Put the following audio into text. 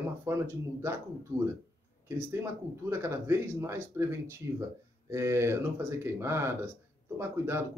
Uma forma de mudar a cultura, que eles têm uma cultura cada vez mais preventiva, não fazer queimadas, tomar cuidado com